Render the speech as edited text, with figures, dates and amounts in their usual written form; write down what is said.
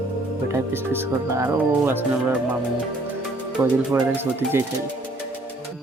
বেটায় piece piece কররা। আর ও আছইন আমরার মামু, কয়দিন পরে তাইন সৌদি যাইতা।